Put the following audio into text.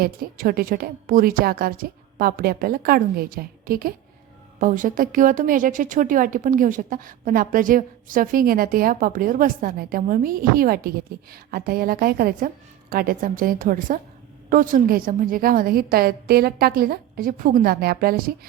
यातली छोटे छोटे पुरीच्या आकारची पापडी आपल्याला काढून घ्यायची आहे. ठीक आहे, पाहू शकता, किंवा तुम्ही याच्यापेक्षा छोटी वाटी पण घेऊ शकता, पण आपलं जे स्टफिंग आहे ना ते ह्या पापडीवर बसणार नाही, त्यामुळे मी ही वाटी घेतली. आता याला काय करायचं, काट्या चमच्याने थोडंसं टोचून घ्यायचं, म्हणजे काय होतं, ही तेलात टाकली ना अशी फुगणार नाही आपल्याला, अशी.